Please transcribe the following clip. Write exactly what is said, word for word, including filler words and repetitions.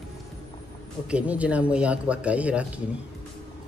Okey, ni jenama yang aku pakai, Hiraki ni.